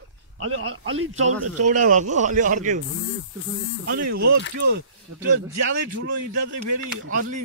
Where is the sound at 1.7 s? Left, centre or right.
Centre.